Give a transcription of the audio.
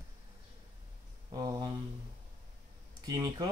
chimică.